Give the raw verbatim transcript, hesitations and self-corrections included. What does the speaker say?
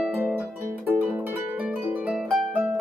(no speech)